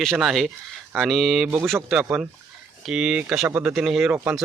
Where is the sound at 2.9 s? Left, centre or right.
Right.